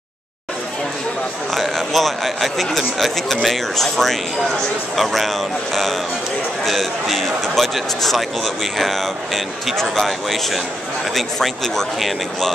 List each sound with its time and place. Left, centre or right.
1.5 s a man's voice: centre